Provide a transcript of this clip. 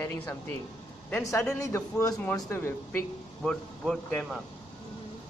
Something. Then suddenly the first monster will pick both them up.